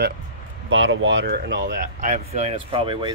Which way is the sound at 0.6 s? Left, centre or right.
Right.